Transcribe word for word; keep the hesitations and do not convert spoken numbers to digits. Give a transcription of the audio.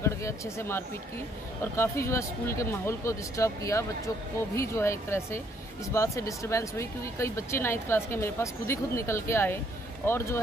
पकड़ के अच्छे से मारपीट की और काफ़ी जो है स्कूल के माहौल को डिस्टर्ब किया। बच्चों को भी जो है एक तरह से इस बात से डिस्टर्बेंस हुई, क्योंकि कई बच्चे नाइन्थ क्लास के मेरे पास खुद ही खुद निकल के आए और जो है।